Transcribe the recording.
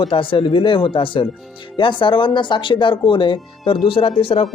होत असेल, विलय होत असेल, या सर्वांना साक्षीदार कोण आहे? तर दुसरा तिसरा.